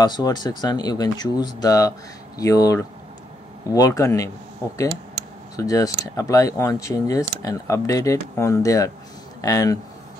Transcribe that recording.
Password section you can choose the your worker name. Okay, so just apply on changes and update it on there. And